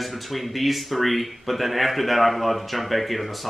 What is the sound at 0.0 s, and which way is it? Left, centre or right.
Speech, centre.